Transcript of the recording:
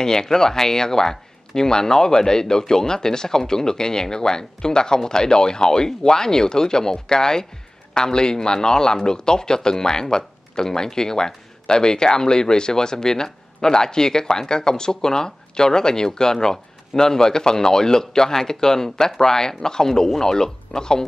Nhạc rất là hay nha các bạn. Nhưng mà nói về để độ chuẩn á, thì nó sẽ không chuẩn được nghe nhạc đâu các bạn. Chúng ta không có thể đòi hỏi quá nhiều thứ cho một cái ampli mà nó làm được tốt cho từng mảng và từng mảng chuyên các bạn. Tại vì cái ampli receiver Sunvin á, nó đã chia cái khoảng cái công suất của nó cho rất là nhiều kênh rồi. Nên về cái phần nội lực cho hai cái kênh left right á, nó không đủ nội lực, nó không.